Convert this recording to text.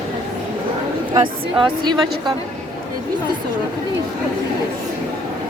А сливочка? 240.